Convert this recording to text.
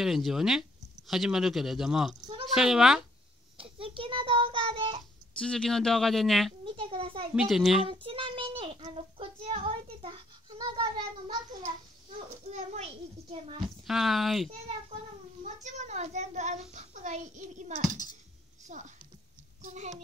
レンジをね、始まるけれども、それは続きの動画で続きの動画でね、見てください。見てね。ちなみにこちら置いてた花柄の枕の上もいけます。はーい。それではこの持ち物は全部パパが今そうこの辺に。